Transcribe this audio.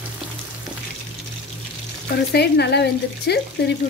ஒரு சைடு நல்லா வெந்துருச்சு, திருப்பி.